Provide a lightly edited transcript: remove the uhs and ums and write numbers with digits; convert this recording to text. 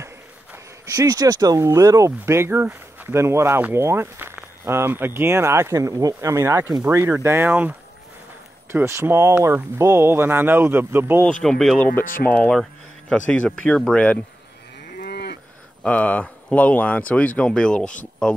She's just a little bigger than what I want. Again, I can breed her down to a smaller bull, and I know the bull's going to be a little bit smaller because he's a purebred Lowline, so he's going to be a